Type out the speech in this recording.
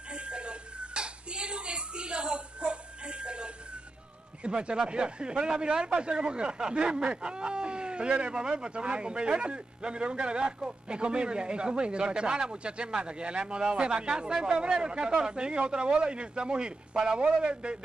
Ay, perdón. Tiene un estilo. Ay, perdón. El Pachá la mira, pero la mirada del Pachá como que, dime. Señores, mamá, el Pachá es una comedia. La miró con cara de asco. Es comedia, es comedia. Soltemos a la muchacha en mata, que ya le hemos dado Se va a casar en febrero, el 14. También es otra boda y necesitamos ir. Para la boda de